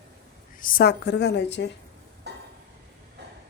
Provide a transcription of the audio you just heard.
साखर घालायचे.